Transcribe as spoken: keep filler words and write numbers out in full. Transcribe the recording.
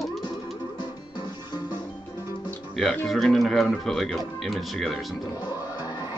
Yeah, because we're gonna end up having to put like an image together or something.